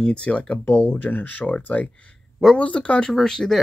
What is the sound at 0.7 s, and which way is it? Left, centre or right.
Speech, left.